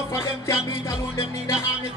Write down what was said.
For them can't do it alone, them need an army.